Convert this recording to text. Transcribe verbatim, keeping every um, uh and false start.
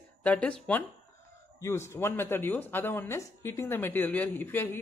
That is one used, one method used. Other one is heating the material. We are, if you are heating